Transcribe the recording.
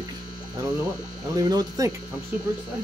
I don't even know what to think. I'm super excited.